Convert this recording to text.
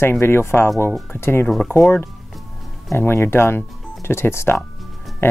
Same video file will continue to record, and when you're done, just hit stop.